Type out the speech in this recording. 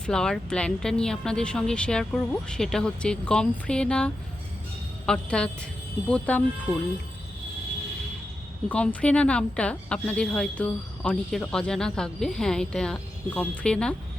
Flower প্ল্যান্টটা নিয়ে আপনাদের সঙ্গে শেয়ার করব সেটা হচ্ছে গমফ্রেনা, অর্থাৎ বোতাম ফুল। গমফ্রেনা নামটা আপনাদের হয়তো অনেকের অজানা থাকবে। হ্যাঁ, এটা গমফ্রেনা।